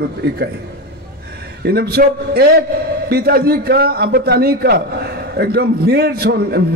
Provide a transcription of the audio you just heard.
Ikai. Inam sob ek pitaji ka, Abotani ka, ekdom